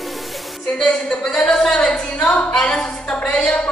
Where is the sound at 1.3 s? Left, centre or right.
Centre.